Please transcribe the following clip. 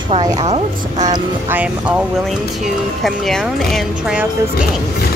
Try out. I am all willing to come down and try out those games.